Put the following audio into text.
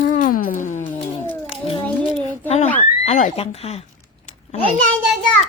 มอร่อย อร่อยจังค่ะ อร่อย